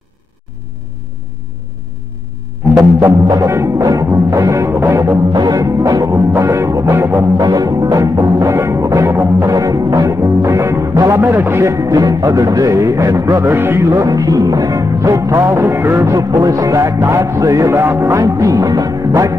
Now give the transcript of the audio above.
Well, I met a chick the other day, and brother, she looked keen. So tall, so curved, so fully stacked, I'd say about 19. Like